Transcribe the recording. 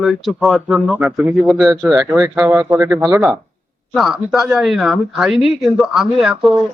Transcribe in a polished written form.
দিচ্ছ খাওয়ার জন্য। না, তুমি কি বলতে চাইছো একেবারে খাবার কোয়ালিটি ভালো না? না, আমি তা জানি না, আমি খাইনি, কিন্তু আমি এত।